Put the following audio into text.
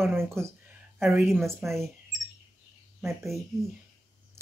Annoying because I really miss my baby.